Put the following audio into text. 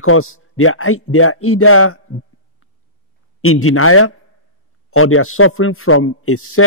Because they are either in denial or they are suffering from a